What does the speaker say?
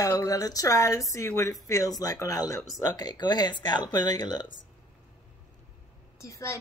We're gonna try to see what it feels like on our lips. Okay, go ahead, Skylar, put it on your lips. Just like.